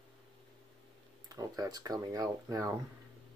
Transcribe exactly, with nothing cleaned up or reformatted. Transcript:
Hope that's coming out now.